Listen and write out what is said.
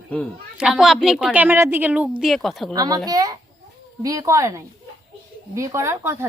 আপু, আপনি একটু ক্যামেরার দিকে লুক দিয়ে কথাগুলো বলেন। আমাকে বিয়ে করে নাই, বিয়ে করার কথা।